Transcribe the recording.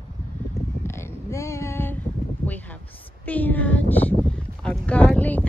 And there we have spinach, our garlic.